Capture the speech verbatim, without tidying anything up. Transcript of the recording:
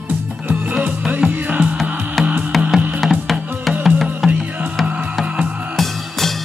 어허야 어허야.